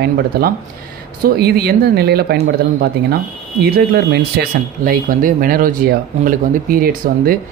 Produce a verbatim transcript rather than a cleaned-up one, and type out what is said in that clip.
பயன்படுத்தலாம். ஸோ இது எந்த நிலையில் பயன்படுத்தலாம்னு பார்த்தீங்கன்னா, irregular menstruation like வந்து மெனரோஜியா, உங்களுக்கு வந்து பீரியட்ஸ் வந்து.